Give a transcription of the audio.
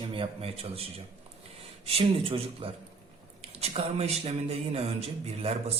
Yapmaya çalışacağım. Şimdi çocuklar, çıkarma işleminde yine önce birler.